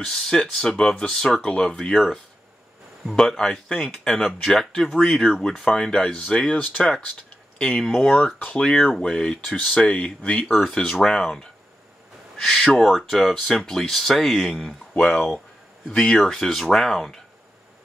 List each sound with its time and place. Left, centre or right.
0.0 s speech: centre
4.3 s speech: centre
15.0 s speech: left
16.2 s speech: centre